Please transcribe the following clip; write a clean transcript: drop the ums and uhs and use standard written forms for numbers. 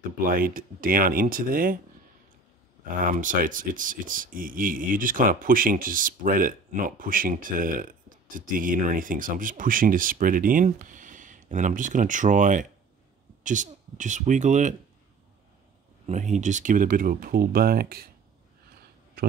the blade down into there. So you're just kind of pushing to spread it, not pushing to dig in or anything. So I'm just pushing to spread it in, and then I'm just going to try just wiggle it. Maybe just give it a bit of a pull back. Try